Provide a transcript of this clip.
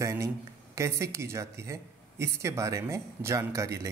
Designing कैसे की जाती है इसके बारे में जानकारी लें।